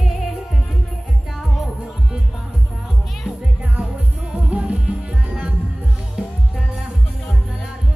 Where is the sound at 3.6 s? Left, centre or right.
Right.